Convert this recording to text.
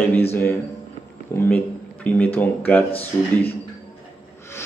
Li bezwen pou li met yon gad sou li.